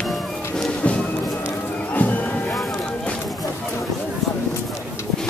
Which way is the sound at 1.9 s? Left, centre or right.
Left.